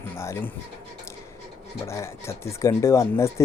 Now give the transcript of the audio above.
എന്നാലും ഇവിടെ ഛത്തീസ്ഗഡ് വന്ന സ്ഥിതി.